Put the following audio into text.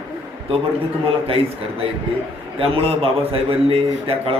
तोपर्यंत तुम्हाला काहीच करता येत नाही. त्यामुळं बाबासाहेबांनी त्या काळामध्ये.